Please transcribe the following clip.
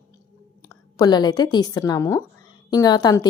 పుల్లలైతే తీస్తున్నాము. ఇంకా తను.